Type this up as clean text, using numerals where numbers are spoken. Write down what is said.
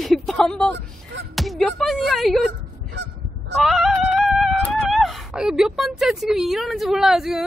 이 반복 이 몇 번이야 이거. 아, 이거 몇 번째 지금 이러는지 몰라요 지금.